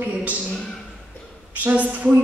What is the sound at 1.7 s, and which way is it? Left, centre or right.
Speech, right.